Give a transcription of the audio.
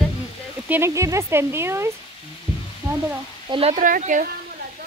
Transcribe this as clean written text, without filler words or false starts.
Tiene que ir descendido, ¿ves? No, pero el otro ya quedó.